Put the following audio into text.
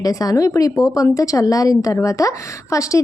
పెట్టేశాను. ఇప్పుడు ఈ పోపు అంతా చల్లారిన తర్వాత ఫస్ట్.